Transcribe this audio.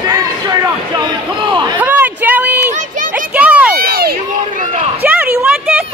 Straight up, Joey. Come on. Come on, Joey. Let's go. You want it or not? Joe, do you want this?